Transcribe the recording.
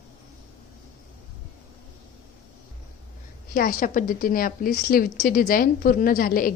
ही अशा पद्धतीने आपली स्लीवची डिझाईन पूर्ण झाले.